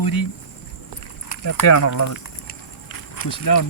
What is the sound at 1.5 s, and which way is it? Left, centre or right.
Speech, left.